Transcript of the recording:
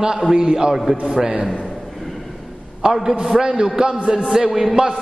Not really our good friend. Our good friend who comes and say we must